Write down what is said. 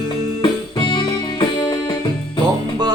Tomba.